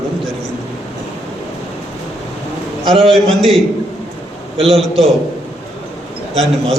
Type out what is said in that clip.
జరిగింది. 60 మంది పిల్లలతో దాన్ని మొదలు.